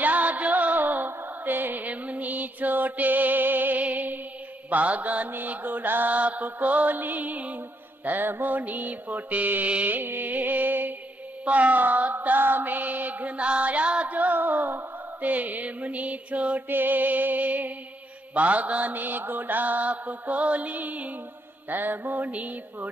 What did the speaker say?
আজও তেমনি ছোটে, বাগানে গোলাপ কলি তেমনি ফোটে। পদ্মা মেঘনা আজও তেমনি ছোটে, বাগানে গোলাপ কলি তেমনি ফোটে।